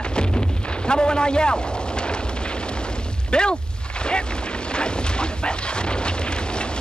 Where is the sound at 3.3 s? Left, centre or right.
Left.